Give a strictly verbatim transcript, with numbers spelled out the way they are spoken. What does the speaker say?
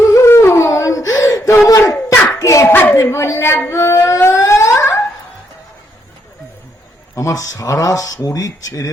তোমার টাকে হাত বলাবো। আমার সারা শরীর ছেড়ে।